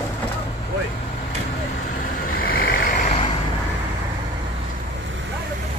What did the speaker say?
Oi.